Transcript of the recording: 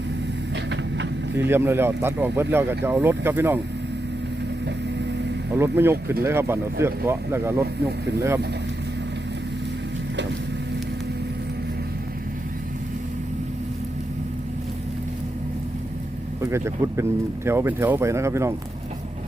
สี่เหลี่ยมแล้วตัดออกเบิดแล้วก็จะเอารถครับพี่น้อง เอารถมายกขึ้นเลยครับบัดเอาเสือกเกาะแล้วก็รถยกขึ้นเลยครับ ครับ เพิ่นก็จะขุดเป็นแถวเป็นแถวไปนะครับพี่น้อง